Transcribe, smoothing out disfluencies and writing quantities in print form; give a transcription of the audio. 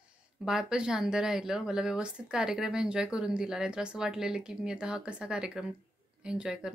बाळ पण शांत राहिलं, मला व्यवस्थित कार्यक्रम एन्जॉय करून दिला. नाहीतर असं वाटलेलं की मी आता हा कसा कार्यक्रम एन्जॉय करणार.